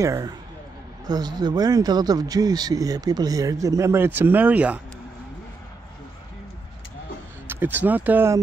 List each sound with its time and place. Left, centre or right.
0.0 s speech: centre
7.4 s speech: centre